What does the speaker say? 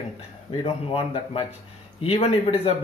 We don't want that much. Even if it is a